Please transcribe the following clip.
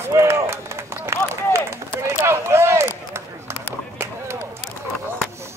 Will.